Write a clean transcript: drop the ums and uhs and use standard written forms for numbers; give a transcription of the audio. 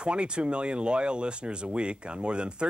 22 million loyal listeners a week on more than